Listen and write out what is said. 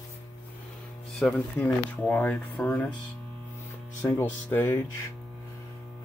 17-inch wide furnace, single stage.